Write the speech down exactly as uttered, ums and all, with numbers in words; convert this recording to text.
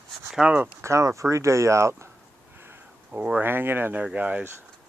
Kind of a, kind of a pretty day out. But we're hanging in there, guys.